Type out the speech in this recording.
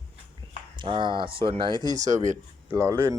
ส่วนไหนที่ service หล่อลื่น